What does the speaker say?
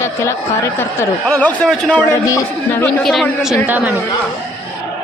ಕೆಲ ಕಾರ್ಯಕರ್ತರು. ಅಲ್ಲ, ಲೋಕಸಭೆ ಚುನಾವಣೆ ವರದಿ ನವೀನ್ ಕಿರಣ್, ಚಿಂತಾಮಣಿ.